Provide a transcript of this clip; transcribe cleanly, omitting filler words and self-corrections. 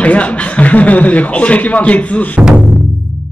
早っ。いや、ここで決まんの。ケツ。